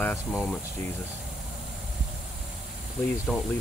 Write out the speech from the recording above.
Last moments, Jesus. Please don't leave.